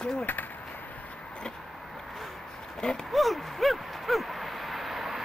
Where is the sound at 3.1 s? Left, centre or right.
Centre.